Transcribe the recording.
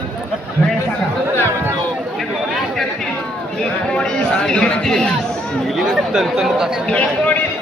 वेळ सांगा. 19:33. 19.